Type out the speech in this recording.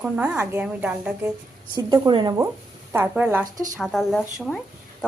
নয়, আগে আমি ডালটাকে সিদ্ধ করে নেব, তারপরে লাস্টে সাঁতাল দেওয়ার সময়।